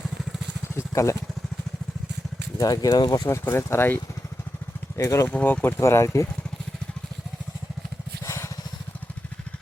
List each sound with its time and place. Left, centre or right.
0.7 s a sound: left
2.6 s speech: left
3.4 s speech: left
4.9 s speech: left
5.3 s speech: centre
5.8 s speech: left
8.2 s vehicle: left